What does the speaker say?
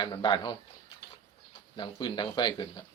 ารบ้านๆเฮา ดังฟืนดังไฟขึ้นครับ